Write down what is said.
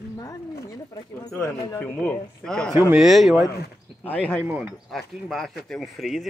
Mas, menina, pra que uma Raimundo, filmou? Ah, filmei, eu... Aí, Raimundo, aqui embaixo tem um freezer.